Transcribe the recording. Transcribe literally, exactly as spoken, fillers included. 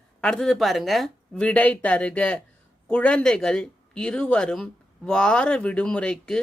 அடுத்தது பாருங்க, விடை தருக. குழந்தைகள் இருவரும் வார விடுமுறைக்கு.